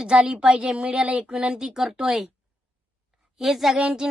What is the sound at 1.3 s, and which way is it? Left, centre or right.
Speech, right.